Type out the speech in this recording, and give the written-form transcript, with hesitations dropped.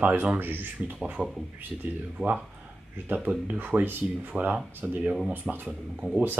Par exemple, j'ai juste mis 3 fois pour que vous puissiez voir. Je tapote 2 fois ici, une fois là, ça déverrouille mon smartphone. Donc en gros, ça